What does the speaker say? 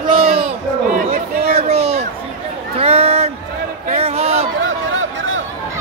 Roll. Good forward roll. Turn. Bear hug. Get up, get up, get up.